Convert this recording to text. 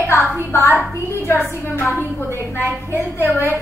एक आखिरी बार पीली जर्सी में माहीन को देखना है खेलते हुए।